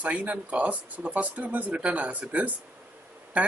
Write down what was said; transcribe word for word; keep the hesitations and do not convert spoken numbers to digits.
Sine and cos. So the first term is written as it is. Tan.